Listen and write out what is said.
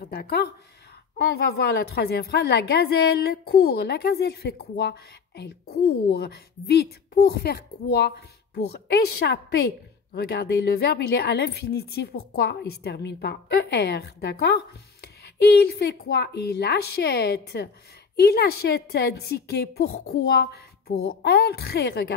D'accord? On va voir la troisième phrase. La gazelle court. La gazelle fait quoi? Elle court vite. Pour faire quoi? Pour échapper. Regardez, le verbe, il est à l'infinitif. Pourquoi? Il se termine par ER. D'accord? Il fait quoi? Il achète. Il achète un ticket. Pourquoi? Pour entrer. Regardez.